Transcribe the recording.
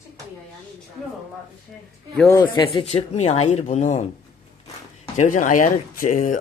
Çıkmıyor yani. Çıkıyor normalde şey. Yo, sesi çıkmıyor, hayır bunun. Cevcan ayarı.